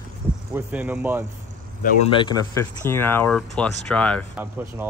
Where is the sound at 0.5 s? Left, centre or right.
Centre.